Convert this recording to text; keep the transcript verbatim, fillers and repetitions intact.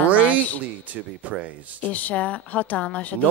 Greatly to be praised. És uh, hatalmas a.